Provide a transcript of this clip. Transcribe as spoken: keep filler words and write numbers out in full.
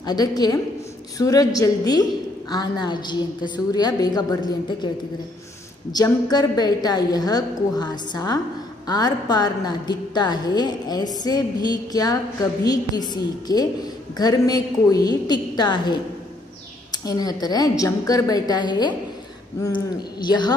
ಅದಕ್ಕೆ ಸೂರಜ್ ಜಲ್ದಿ ಆನಾಜಿ ಅಂತ, ಸೂರ್ಯ ಬೇಗ ಬರಲಿ ಅಂತ ಕೇಳ್ತಿದ್ದಾರೆ. ಜಮ್ಕರ್ ಬೇಟಾ ಯಹ ಕುಹಾಸ ಆರ್ ಪಾರ್ ನಾ ದಿಖ್ತಾ ಹೇ, ಐಸೆ ಭೀ ಕ್ಯಾ ಕಭಿ ಕಿಸಿ ಕೆ ಘರ್ ಮೇ ಕೋಯಿ ಟಿಕ್ತಾ ಹೇ. ಏನು ಹೇಳ್ತಾರೆ? ಜಮ್ಕರ್ ಬೇಟಾ ಹೇ ಯಹ.